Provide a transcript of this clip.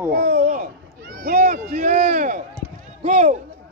Boa! Fiel! Gol!